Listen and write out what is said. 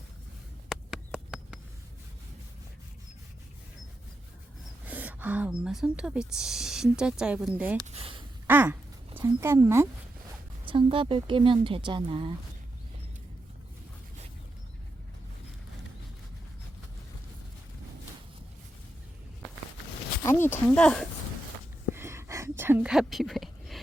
아, 엄마 손톱이 진짜 짧은데. 아, 잠깐만. 장갑을 끼면 되잖아. 아니, 장갑이 왜.